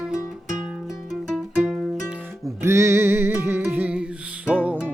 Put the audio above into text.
Бісом.